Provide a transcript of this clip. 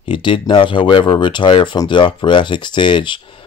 He did not, however, retire from the operatic stage.